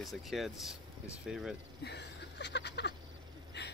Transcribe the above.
The kids, his favorite.